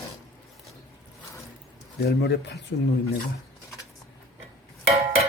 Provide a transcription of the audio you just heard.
내일 모레 팔순 노인네가.